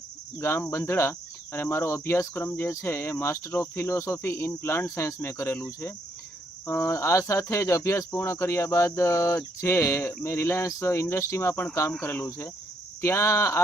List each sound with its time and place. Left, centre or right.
0.3 s speech: left
3.5 s speech: left
6.7 s speech: left
11.9 s speech: left
13.0 s speech: left